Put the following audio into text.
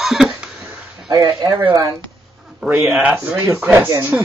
Okay, everyone. Re-ask your question.